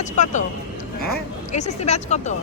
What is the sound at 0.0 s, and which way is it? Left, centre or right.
Speech, left.